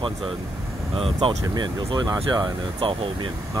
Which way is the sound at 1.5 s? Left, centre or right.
Right.